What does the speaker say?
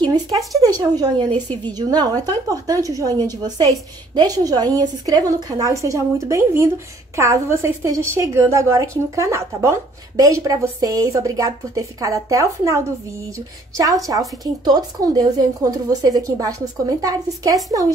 E não esquece de deixar um joinha nesse vídeo, não. É tão importante o joinha de vocês. Deixa um joinha, se inscreva no canal e seja muito bem-vindo caso você esteja chegando agora aqui no canal, tá bom? Beijo pra vocês, obrigado por ter ficado até o final do vídeo. Tchau, tchau, fiquem todos com Deus e eu encontro vocês aqui embaixo nos comentários. Esquece não,